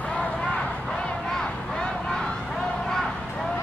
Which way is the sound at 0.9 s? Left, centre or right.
Centre.